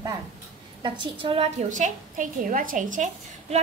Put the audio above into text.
Bản. Đặc trị cho loa thiếu chép, thay thế loa cháy chép. Loa.